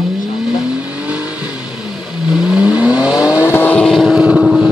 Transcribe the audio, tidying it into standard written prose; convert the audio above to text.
(no speech)